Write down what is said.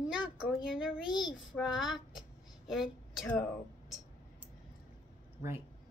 Knuckle and a refrock and Toad. Right.